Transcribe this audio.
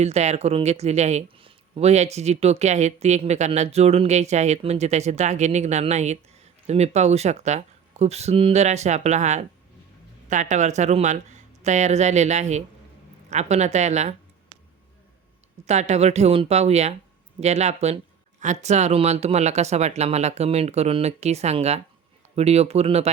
तयार करून घेतलेली आहे व याची जी टोके आहेत ती एकमेकांना जोडून घ्यायची आहेत, म्हणजे त्याचे धागे निघणार नाहीत. तुम्ही पाहू शकता, खूप सुंदर असा आपला हा ताटावरचा रुमाल तयार झालेला आहे. आपण आता याला ताटावर ठेवून पाहूया. याला आपण आजचा रुमाल तुम्हाला कसा वाटला मला कमेंट करून नक्की सांगा. व्हिडिओ पूर्ण.